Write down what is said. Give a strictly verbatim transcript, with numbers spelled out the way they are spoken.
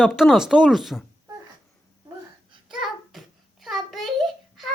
Yaptın hasta olursun. Tabii.